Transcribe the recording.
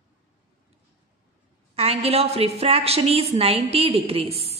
Angle of refraction is 90 degrees.